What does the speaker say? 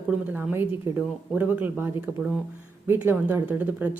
குடும்பத்தில் அமைதி கெடும், உறவுகள் பாதிக்கப்படும், வீட்டில் வந்து அடுத்தடுத்து பிரச்சனை.